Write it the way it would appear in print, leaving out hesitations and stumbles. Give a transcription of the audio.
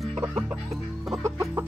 (no speech)